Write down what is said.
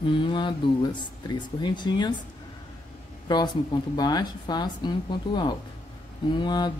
Uma, duas, três correntinhas. Próximo ponto baixo, faz um ponto alto. Uma,